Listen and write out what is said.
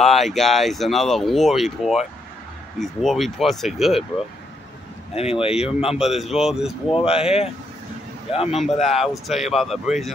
All right, guys, another war report. These war reports are good, bro. Anyway, you remember this road, this war right here? Yeah, I remember that. I was telling you about the bridge.